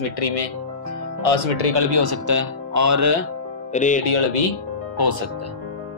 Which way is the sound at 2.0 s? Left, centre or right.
Right.